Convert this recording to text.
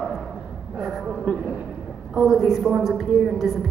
All of these forms appear and disappear.